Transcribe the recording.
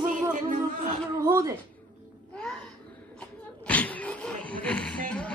Hold it.